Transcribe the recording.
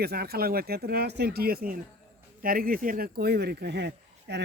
গেছে আর খালা বাড়িতে এতটা সেন্টি আছে, ডাইরেক্ট গেছি আর কই বাড়ি, হ্যাঁ।